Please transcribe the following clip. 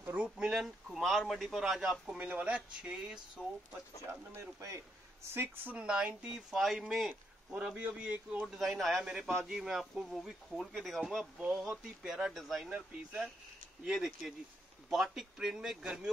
रूप मिलन कुमार मंडी पर आज आपको मिलने वाला है 695 रुपए, 695 में। और अभी अभी एक और डिजाइन आया मेरे पास जी, मैं आपको वो भी खोल के दिखाऊंगा। बहुत ही प्यारा डिजाइनर पीस है। ये देखिए जी, बाटिक प्रिंट में गर्मियों।